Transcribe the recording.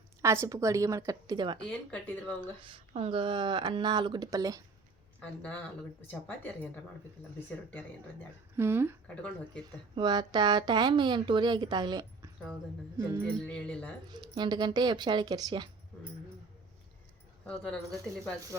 ಆಸಿಫ್ಗೂ ಅಡುಗೆ ಮಾಡಿ ಕಟ್ಟಿದ್ದೇವ. ಏನು ಕಟ್ಟಿದ್ರು ಅವಂಗ? ಅವಂಗ ಅನ್ನ, ಆಲೂಗಡ್ಡೆ ಪಲ್ಯ. ಅನ್ನ, ಆಲೂಗಡ್ಡೆ, ಚಪಾತಿ ಏನಾರ ಮಾಡ್ಬೇಕಲ್ಲ, ಬಿಸಿ ರೊಟ್ಟಿ ಏನಾರ ಒಂದೆರಡು ಕಟ್ಕೊಂಡು ಹೋಗಿತ್ತ. ಟೈಮ್ 8:30 ಆಗಿತ್ತಾಗಲೇ. ಹೌದಣ್ಣ, ಜಲ್ದಿ ಎಲ್ಲಿ ಹೇಳಿಲ್ಲ. 8 ಗಂಟೆ ಎಬ್ಸಾಳಿ ಕೆರ್ಸಿಯ. ಹೌದು, ನನಗೆ ತಲೆ ಬಾಚ್.